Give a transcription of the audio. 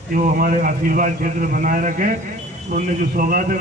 कि वो हमारे आशीर्वाद क्षेत्र बनाए रखें। उन्होंने जो सौगात।